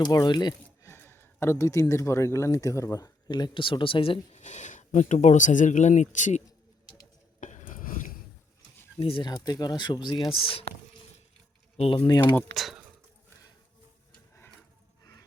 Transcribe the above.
বড় হইলে আরও 2-3 দিন পরে এগুলো নিতে পারবা। এগুলো একটু ছোটো সাইজের, আমি একটু বড় সাইজেরগুলো নিচ্ছি। নিজের হাতে করা সবজি গাছ, আল্লাহর নিয়ামত।